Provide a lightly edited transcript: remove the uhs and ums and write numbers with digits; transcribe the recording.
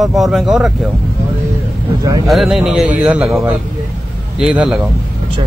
Power bank और रखे हो? अरे नहीं नहीं, ये इधर लगाओ भाई, ये इधर लगाओ। अच्छा।